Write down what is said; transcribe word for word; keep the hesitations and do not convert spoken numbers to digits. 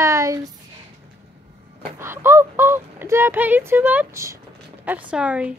Guys. Oh, oh, did I pet you too much? I'm sorry.